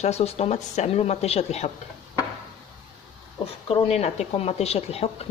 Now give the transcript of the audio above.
La sauce tomate استعملوا مطيشه الحك، وفكروني نعطيكم مطيشه الحك.